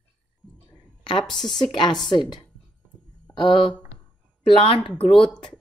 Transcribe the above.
Abscisic acid, a plant growth